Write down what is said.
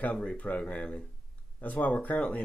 Recovery programming. That's why we're currently